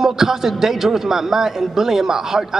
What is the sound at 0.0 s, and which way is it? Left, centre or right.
A man's voice, centre.